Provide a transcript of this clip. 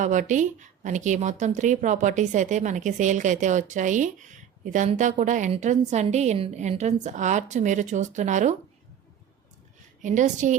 కాబట్టి మనకి మొత్తం 3 ప్రాపర్టీస్ అయితే మనకి సేల్కి అయితే వచ్చాయి. ఇదంతా కూడా ఎంట్రన్స్ అండి. ఎంట్రన్స్ ఆర్చ్ మీరు చూస్తున్నారు. ఇండస్ట్రీ.